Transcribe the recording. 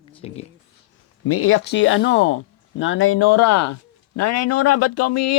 Sige. Umiiyak si ano, Nanay Nora. Nanay Nora, ba't ka umiiyak?